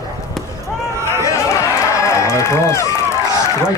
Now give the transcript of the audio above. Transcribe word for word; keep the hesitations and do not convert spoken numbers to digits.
One across. Straight.